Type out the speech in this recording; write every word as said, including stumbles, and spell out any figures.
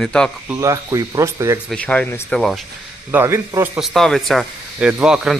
Не так легко і просто, як звичайний стелаж. Да, він просто ставиться е, два.